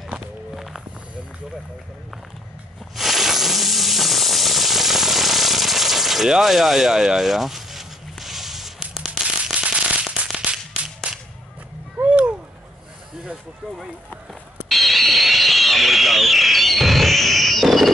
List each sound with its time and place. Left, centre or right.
3.0 s hiss: centre
9.4 s fireworks: right
10.5 s whip: right
14.7 s a sound: centre